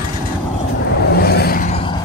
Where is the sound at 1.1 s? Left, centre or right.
Left.